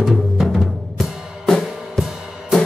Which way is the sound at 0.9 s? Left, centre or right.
Centre.